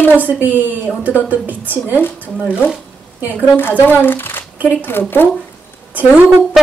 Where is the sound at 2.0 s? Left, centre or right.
Left.